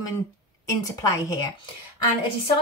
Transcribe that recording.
into play here. And a